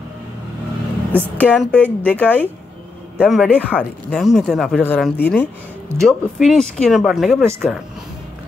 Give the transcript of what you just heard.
Scan page 2යි. දැන් වැඩේ හරි. දැන් මෙතන අපිට කරන්න තියෙන්නේ ජොබ් ෆිනිෂ් කියන බටන් එක ප්‍රෙස් කරන්න.